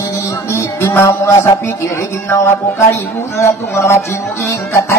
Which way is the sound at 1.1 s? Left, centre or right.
Left.